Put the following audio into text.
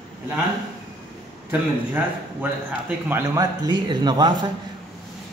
الآن تم الجهاز، وأعطيك معلومات للنظافة.